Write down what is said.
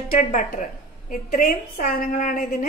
Melted butter. ഇത്രയും സാധനങ്ങളാണ് ഇതിന്.